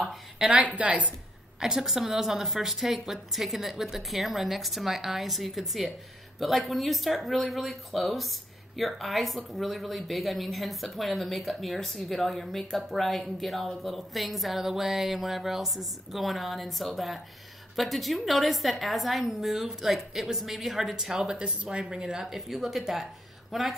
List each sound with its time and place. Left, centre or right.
0.5 s a woman's voice: right
1.6 s a woman's voice: centre
22.2 s speech: centre